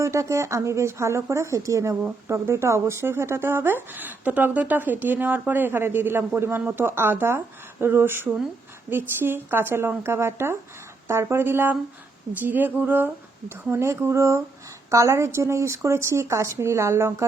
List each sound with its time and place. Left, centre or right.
0.0 s speech: right
2.2 s speech: right
12.5 s a sound: right
13.7 s speech: right